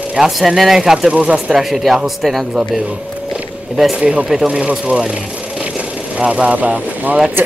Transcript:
Já se nenechám tebou zastrašit, já ho stejnak zabiju. I bez tvýho pitomýho svolení. Ba, ba, ba. No tak.